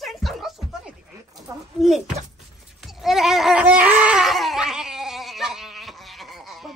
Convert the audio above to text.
चैन से हमरा सुतऽ नहीं दैया। नहीं।